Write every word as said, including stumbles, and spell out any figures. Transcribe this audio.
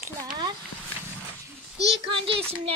İlk önce isimler.